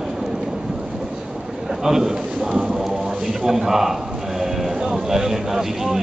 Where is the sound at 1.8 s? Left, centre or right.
Centre.